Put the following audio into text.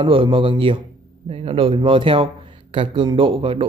Nó đổi màu càng nhiều. Đấy, nó đổi màu theo cả cường độ và độ.